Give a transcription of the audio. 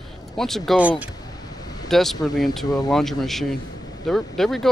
Wants to go desperately into a laundry machine. There we go.